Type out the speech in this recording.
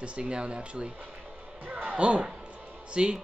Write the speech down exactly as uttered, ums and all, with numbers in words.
This thing down, actually. Boom! See?